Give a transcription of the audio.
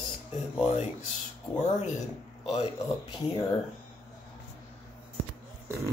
It like squirted like up here.